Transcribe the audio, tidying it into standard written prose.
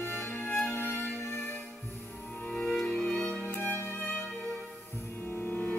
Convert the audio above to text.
(no speech)